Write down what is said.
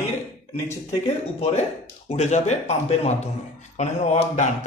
নিচের থেকে উপরে উঠে যাবে পাম্পের মাধ্যমে, কারণ এখানে ওয়ার্ক ডান।